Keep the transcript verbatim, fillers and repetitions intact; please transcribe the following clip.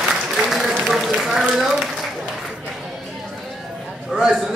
You guys can go to the side right now. All right, so.